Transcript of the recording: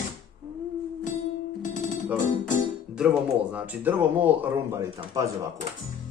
Dobro. Drvo mol, znači drvo mol, rumba ritam, pazi ovako.